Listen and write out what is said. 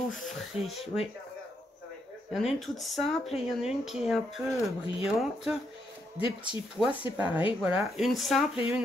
Gaufré, oui. Il y en a une toute simple et il y en a une qui est un peu brillante. Des petits pois, c'est pareil, voilà. Une simple et une